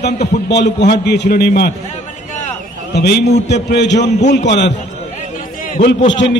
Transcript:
দুর্দান্ত ফুটবল উপহার দিয়েছিল নেইমার। তবে এই মুহূর্তে প্রয়োজন গোল করার। গোল পোস্টের।